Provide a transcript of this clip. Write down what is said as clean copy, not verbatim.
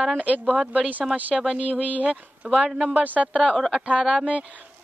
कारण एक बहुत बड़ी समस्या बनी हुई है। वार्ड नंबर 17 और 18 में।